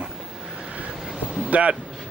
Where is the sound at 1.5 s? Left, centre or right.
Right.